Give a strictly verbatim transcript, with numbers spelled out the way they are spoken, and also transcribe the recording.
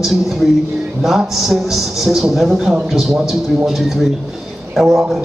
Two, three, not six. Six will never come. Just one, two, three, one, two, three. And we're all gonna.